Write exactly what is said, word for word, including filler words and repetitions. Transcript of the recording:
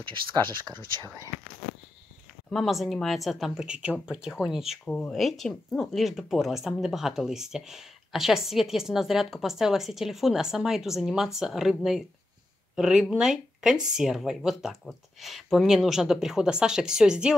Хочешь, скажешь, короче говоря. Мама занимается там по чуть- потихонечку этим, ну, лишь бы поралась, там небагато листя. А сейчас свет, если на зарядку поставила все телефоны, а сама иду заниматься рыбной, рыбной консервой. Вот так вот. Бо мне нужно до прихода Саши все сделать.